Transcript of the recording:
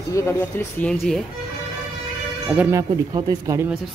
ये गाड़ी actually CNG है। अगर मैं आपको दिखाऊँ तो इस गाड़ी में वैसे।